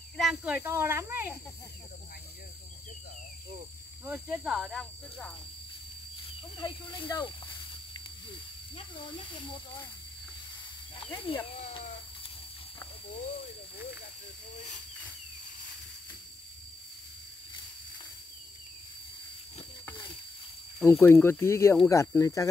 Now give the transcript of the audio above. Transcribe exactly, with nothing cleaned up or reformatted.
Đang cười to lắm đấy. Ừ, thôi chết dở, đang chết dở. Không thấy chú Linh đâu. Nhắc rồi, nhắc hiệp một rồi. Nhắc hết hiệp. Ông Quỳnh có tí kia ông gặt này chắc.